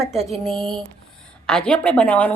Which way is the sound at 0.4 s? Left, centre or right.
Centre.